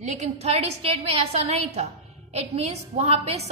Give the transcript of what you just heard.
लेकिन third state में ऐसा नहीं था। It means वहां पे।